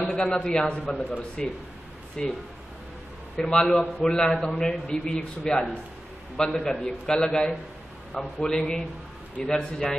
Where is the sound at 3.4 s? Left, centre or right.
Centre.